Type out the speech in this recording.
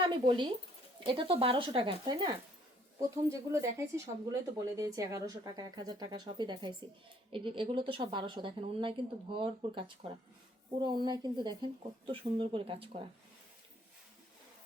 আমি বলি, এটা তো 1200 টাকার, তাই না? প্রথম যেগুলো দেখাইছি সবগুলোই তো বলে দিয়েছি 1100 টাকা, 1000 টাকা সবই দেখাইছি। এগুলো তো সব 1200। দেখেন অন্যায় কিন্তু ভরপুর কাজ করা, পুরো অন্যায় কিন্তু দেখেন কত সুন্দর করে কাজ করা।